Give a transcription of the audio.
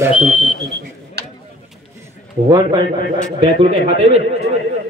Betul 1 point Betul के खाते में।